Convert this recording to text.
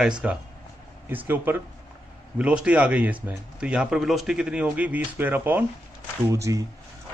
इसके ऊपर वेलोसिटी आ गई है इसमें, तो यहाँ पर वेलोसिटी कितनी होगी, v square upon 2g।